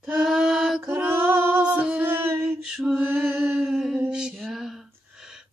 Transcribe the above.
Tak rozeszły się.